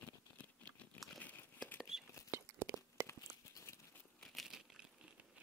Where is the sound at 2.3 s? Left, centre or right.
Right.